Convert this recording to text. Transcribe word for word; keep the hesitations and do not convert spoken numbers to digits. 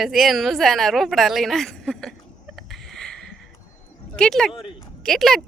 છે મજાના રોપડા લઈને. કેટલાક કેટલાક.